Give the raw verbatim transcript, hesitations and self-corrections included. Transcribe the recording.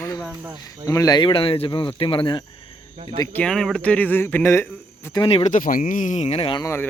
നമ്മൾ ലൈവ് ഇടാന്ന് ചോദിച്ചപ്പോൾ സത്യം പറഞ്ഞാൽ ഇതൊക്കെയാണ് ഇവിടുത്തെ ഒരു ഇത്. പിന്നെ സത്യം പറഞ്ഞാൽ ഇവിടുത്തെ ഭംഗി എങ്ങനെ കാണണമെന്ന് അറിയില്ല.